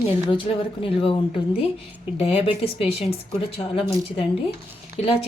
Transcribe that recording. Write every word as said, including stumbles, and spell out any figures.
నెల రోజుల వరకు నిల్వ ఉంటుంది. డయాబెటీస్ పేషెంట్స్ కూడా చాలా మంచిదండి. ఇలా.